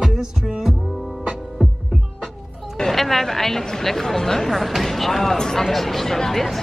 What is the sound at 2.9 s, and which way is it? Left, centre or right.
Speech, centre.